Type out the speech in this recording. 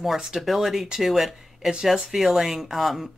More stability to it. It's just feeling